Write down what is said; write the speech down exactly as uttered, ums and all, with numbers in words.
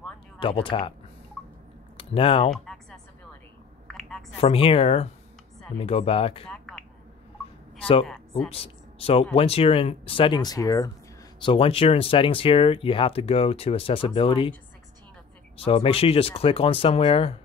Double tap. Now, from here, let me go back. So, oops. So once you're in settings here, so once you're in settings here, you have to go to accessibility. So make sure you just click on somewhere.